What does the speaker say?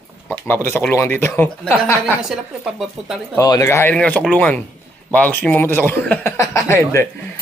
Mapunta sa kulungan dito. Nag-hiring na sila, pre, papunta rito. Oo, nag-hiring na sa kulungan. Baka gusto niyo pumunta sa kulungan. Hindi.